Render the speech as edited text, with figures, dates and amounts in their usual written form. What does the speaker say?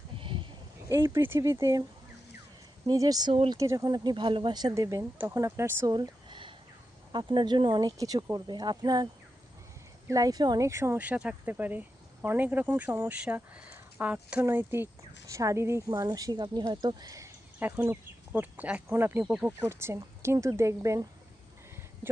এই পৃথিবীতে নিজের সোলকে যখন আপনি ভালোবাসা দেবেন, তখন আপনার সোল আপনার জন্য অনেক কিছু করবে। আপনার লাইফে অনেক সমস্যা থাকতে পারে, অনেক রকম সমস্যা, অর্থনৈতিক, শারীরিক, মানসিক, আপনি হয়তো এখন আপনি উপভোগ করছেন, কিন্তু দেখবেন।